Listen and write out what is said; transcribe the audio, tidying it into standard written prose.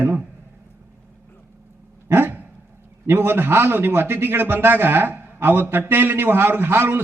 ನಿಮಗೊಂದು ಹಾಲು, ನೀವು ಅತಿಥಿಗಳು ಬಂದಾಗ ಆ ಒಂದು ತಟ್ಟೆಯಲ್ಲಿ ನೀವು ಅವ್ರಿಗೆ ಹಾಲು.